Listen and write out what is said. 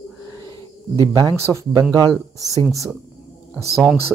The Banks of Bengal sings songs.